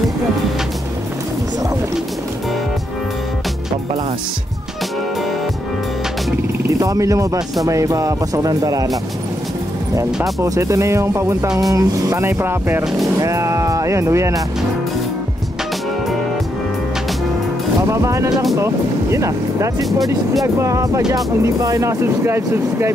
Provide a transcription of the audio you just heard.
Sarap. Pampalakas. Dito kami lumabas sa may papasok ng Daranak. Yan. Tapos ito na yung papuntang Tanay proper. Kaya ayun, uwi na. Pababa na lang to. Yun na. That's it for this vlog mga kapadyak. Kung hindi pa kayo nakasubscribe, subscribe.